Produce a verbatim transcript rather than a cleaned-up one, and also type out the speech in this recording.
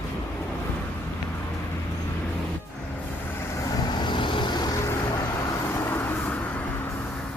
(no speech)